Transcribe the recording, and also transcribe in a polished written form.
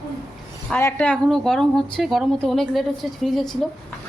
আর একটা এখনও গরম হচ্ছে, গরম হতে অনেক লেট হচ্ছে, ফ্রিজে ছিল।